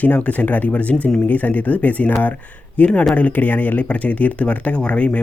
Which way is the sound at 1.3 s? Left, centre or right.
Left.